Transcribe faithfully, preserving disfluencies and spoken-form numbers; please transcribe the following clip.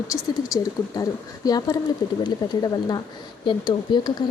ఉచ్చస్థితికి చేరుకుంటారు. వ్యాపారంలో పెట్టుబడులు పెట్టడం వలన ఎంతో ఉపయోగకర.